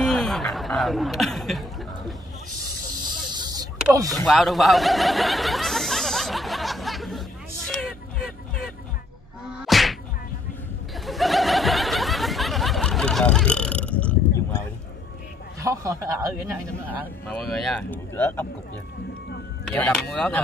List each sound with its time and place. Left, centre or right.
0.0 s speech: centre
3.3 s vehicle: centre
3.8 s speech: centre
4.2 s chuckle: centre
9.7 s whip: centre
11.1 s snicker: centre
15.6 s a man's voice: centre
17.3 s speech: centre
19.7 s speech: centre